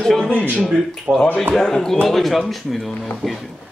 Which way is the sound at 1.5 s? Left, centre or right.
Centre.